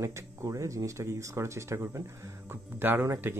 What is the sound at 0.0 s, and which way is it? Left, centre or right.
Speech, right.